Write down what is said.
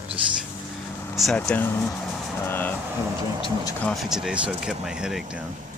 Just sat down. Haven't drank too much coffee today, so I've kept my headache down.